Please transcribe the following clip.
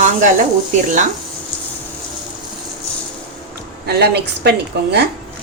மாங்காயில் ஊற்றிடலாம். நல்லா மிக்ஸ் பண்ணிக்கோங்க.